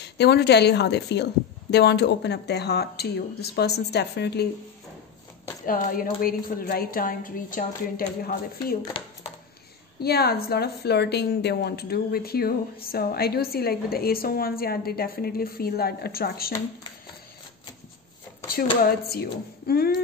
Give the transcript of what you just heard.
They want to tell you how they feel. They want to open up their heart to you. This person's definitely, you know, waiting for the right time to reach out to you and tell you how they feel. Yeah, there's a lot of flirting they want to do with you. So I do see, like with the Ace of Wands, yeah, they definitely feel that attraction towards you.